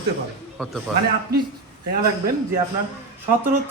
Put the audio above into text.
হতে পারে। হতে পারে। মানে আপনি খেয়াল রাখবেন যে আপনার 17।